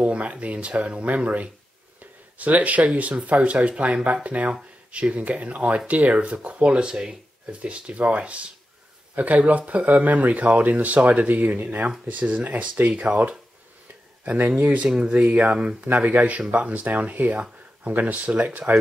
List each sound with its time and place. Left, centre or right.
0.0 s speech: right
12.9 s speech: right
14.2 s speech: right
15.9 s speech: right